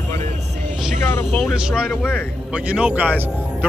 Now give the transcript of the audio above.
But she got a bonus right away. But you know, guys, the